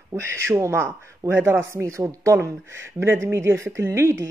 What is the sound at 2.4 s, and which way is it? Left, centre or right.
Speech, right.